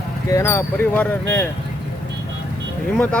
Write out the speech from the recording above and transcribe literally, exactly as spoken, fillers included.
કે એના પરિવારને હિંમત.